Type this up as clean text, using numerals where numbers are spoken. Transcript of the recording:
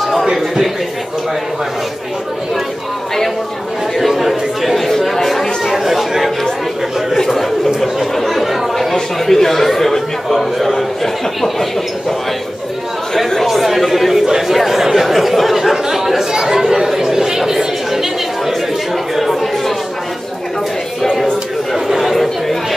Okay, we take pictures. Go by, go by. I am working on Lassan figyelni kell, hogy mit van előtte.